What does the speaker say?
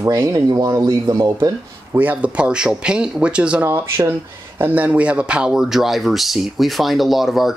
Rain and you want to leave them open. We have the partial paint, which is an option, and then we have a power driver's seat. We find a lot of our